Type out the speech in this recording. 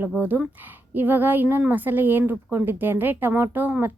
ಇವಾಗ ಇನ್ನೊಂದು ಮಸಾಲೆ ಏನು ರುಬ್ಕೊಂಡಿದ್ದೆ ಅಂದರೆ ಟೊಮೊಟೊ ಮತ್ತು.